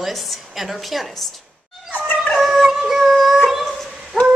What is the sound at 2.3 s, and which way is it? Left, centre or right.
Music, centre.